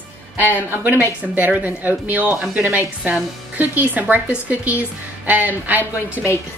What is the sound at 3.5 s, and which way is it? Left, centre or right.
A woman's voice, right.